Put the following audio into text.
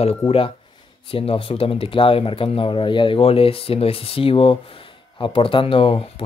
Locura, siendo absolutamente clave, marcando una barbaridad de goles, siendo decisivo, aportando.